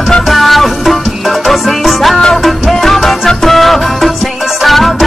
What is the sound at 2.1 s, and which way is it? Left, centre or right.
Music, centre.